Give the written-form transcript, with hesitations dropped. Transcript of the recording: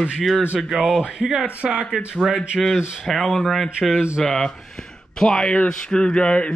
Years ago. You got sockets, wrenches, Allen wrenches, pliers, screwdrivers.